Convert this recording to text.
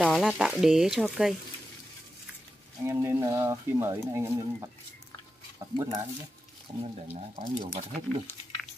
Đó là tạo đế cho cây. Anh em nên khi mà ấy này, anh em nên vặt bớt lá đi nhé, không nên để lá quá nhiều, vặt hết cũng được.